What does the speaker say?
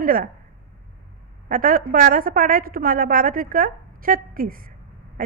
15. आता 12चा पाढा येतो तुम्हाला, 12 त्रिक 36.